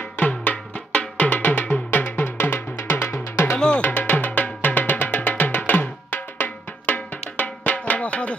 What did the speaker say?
Hello. Taba hado.